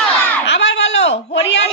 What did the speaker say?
আবার বলো, হরিয়ানা।